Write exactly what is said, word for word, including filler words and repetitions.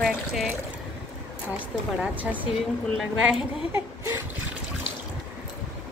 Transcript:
आज तो बड़ा अच्छा स्विमिंग पूल लग रहा है।